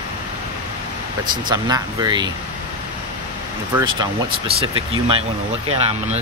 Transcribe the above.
But since I'm not very versed on what specific you might want to look at, I'm going to